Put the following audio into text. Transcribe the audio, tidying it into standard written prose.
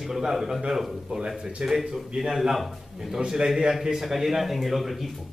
Colocada, lo que pasa es que, claro, por la estrechez de esto, viene al lado. Entonces la idea es que esa cayera en el otro equipo.